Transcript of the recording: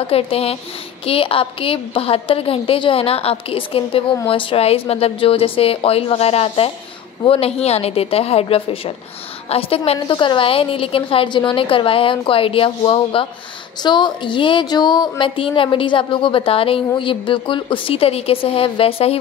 करते हैं कि आपके 72 घंटे जो है ना आपकी स्किन पे वो मॉइस्चराइज़, मतलब जो जैसे ऑयल वगैरह आता है वो नहीं आने देता है हाइड्राफेशियल। आज तक मैंने तो करवाया ही नहीं, लेकिन खैर जिन्होंने करवाया है उनको आइडिया हुआ होगा। सो ये जो मैं 3 रेमेडीज़ आप लोगों को बता रही हूँ ये बिल्कुल उसी तरीके से है, वैसा ही।